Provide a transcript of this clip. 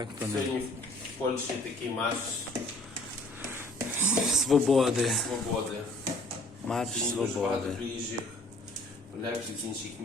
Як то не Сьогодні в Польщі такий марш свободи. Свободи. Марш Сьогодні дуже багато свободи. приїжджих поляків з інших.